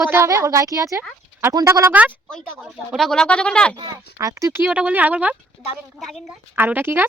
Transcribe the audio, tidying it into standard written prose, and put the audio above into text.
করতে হবে ওর গায়ে কি আছে। আর কোনটা গোলাপ গাছ? ওটা গোলাপ গাছ ওখানটায়। আর তুই কি ওটা বললি আরেকবার বল। আর ওটা কি গাছ?